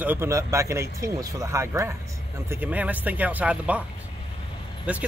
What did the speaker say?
Opened up back in 18 was for the high grass. I'm thinking, man, let's think outside the box. Let's get